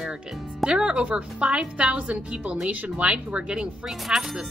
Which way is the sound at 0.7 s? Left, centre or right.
Right.